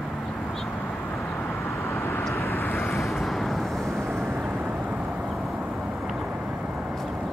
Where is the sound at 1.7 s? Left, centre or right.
Left.